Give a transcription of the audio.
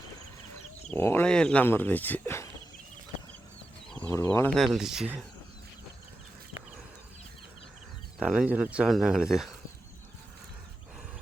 ஓலையே இல்லாமல் இருந்துச்சு. ஒரு ஓலை தான் இருந்துச்சு. தலைஞ்சிருச்சா என்ன எழுது.